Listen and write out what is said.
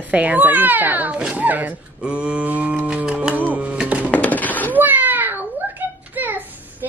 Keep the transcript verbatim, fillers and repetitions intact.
Fans, I used that one for the fan. Ooh. Wow, look at this.